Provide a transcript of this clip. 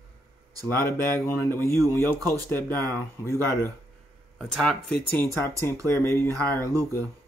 It's a lot of bad going on. When your coach step down, when you got a top 15, top 10 player, maybe even higher than Luka,